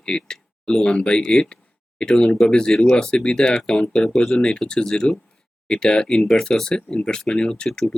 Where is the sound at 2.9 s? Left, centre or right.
Centre.